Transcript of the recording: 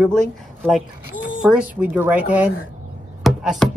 Dribbling, like first with your right hand, as